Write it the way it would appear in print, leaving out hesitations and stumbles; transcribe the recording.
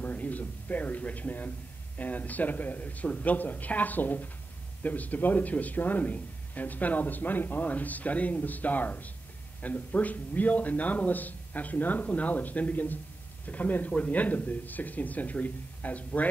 He was a very rich man and set up sort of built a castle that was devoted to astronomy and spent all this money on studying the stars. And the first real anomalous astronomical knowledge then begins to come in toward the end of the 16th century as